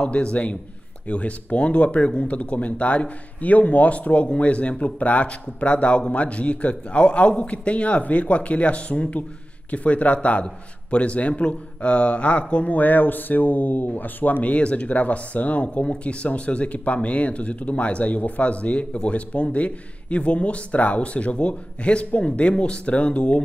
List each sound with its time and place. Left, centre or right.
0.0 s a man's voice: left
12.7 s speech: left
14.4 s speech: left